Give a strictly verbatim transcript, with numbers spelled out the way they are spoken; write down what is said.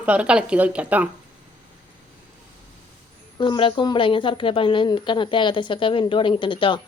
Flower കലക്കി ഒഴിക്കാം കേട്ടോ. നമ്മുടെ കുമ്പളങ്ങ ശർക്കര പാനിൽ കിടന്നിട്ട് ഏകദേശമൊക്കെ വെന്ത് തുടങ്ങിയിട്ടുണ്ട് കേട്ടോ.